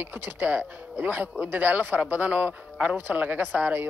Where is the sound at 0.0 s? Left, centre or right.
Right.